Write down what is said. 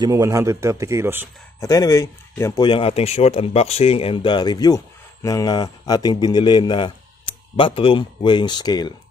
Mo 130 kilos. At anyway, yan po yung ating short unboxing and review ng ating binili na bathroom weighing scale.